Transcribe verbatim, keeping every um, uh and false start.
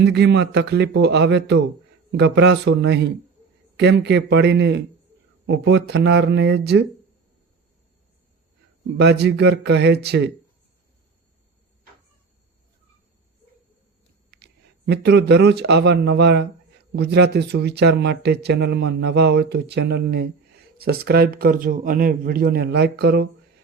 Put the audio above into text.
જિંદગીમાં તકલીફો આવે તો ગભરાશો નહીં, કેમ કે પડીને ઊભો થનારને જ બાજીગર કહે છે. મિત્રો, દરરોજ આવા નવા ગુજરાતી સુવિચાર માટે ચેનલમાં નવા હોય તો ચેનલને સબસ્ક્રાઈબ કરજો અને વિડીયોને લાઈક કરો.